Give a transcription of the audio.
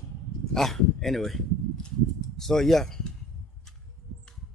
Anyway, so yeah.